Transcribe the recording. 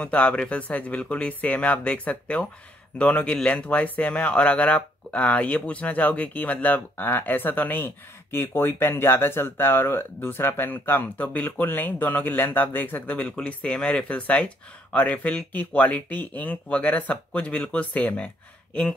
तो आप refill size बिल्कुल ही सेम है, आप देख सकते हो दोनों की length wise same है। और अगर आप ये पूछना चाहोगे कि मतलब ऐसा तो नहीं कि कोई पेन ज़्यादा चलता है और दूसरा पेन कम, तो बिल्कुल नहीं, दोनों की लेंथ आप देख सकते हो बिल्कुल ही सेम है। रिफिल साइज और रिफिल की क्वालिटी, इंक वगैरह सब कुछ बिल्कुल सेम है। इंक।